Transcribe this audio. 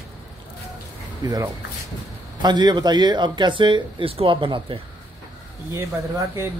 इधर आओ। हाँ जी, ये बताइए अब कैसे इसको आप बनाते हैं? ये भद्रवाह के।